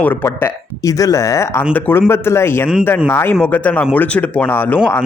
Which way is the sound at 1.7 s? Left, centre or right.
Left.